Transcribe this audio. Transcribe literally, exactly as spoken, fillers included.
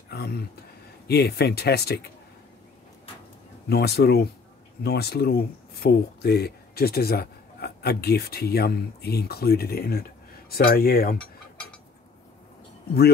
Um, yeah, fantastic. Nice little, nice little fork there, just as a, a gift he um he included in it. So yeah, I'm really.